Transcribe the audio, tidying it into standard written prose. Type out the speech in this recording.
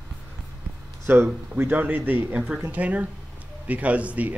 So we don't need the infracontainer because the